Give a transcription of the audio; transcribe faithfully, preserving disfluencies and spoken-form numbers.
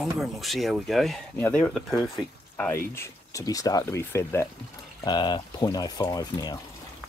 Longer and we'll see how we go. Now they're at the perfect age to be starting to be fed that uh, point oh five now.